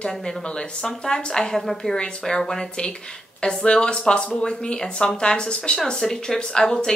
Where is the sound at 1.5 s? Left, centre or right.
Centre.